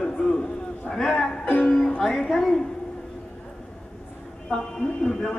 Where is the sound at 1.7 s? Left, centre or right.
Centre.